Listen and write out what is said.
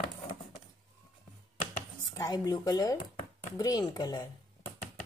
Sky blue colour, green colour.